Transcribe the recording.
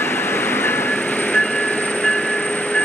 (no speech)